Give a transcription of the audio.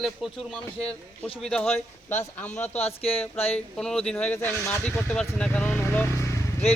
প্রচুর মানুষের অসুবিধা হয়। প্লাস আমরা তো আজকে প্রায় 15 দিন হয়ে গেছে আমি মাটি করতে পারছি না, কারণ হলো।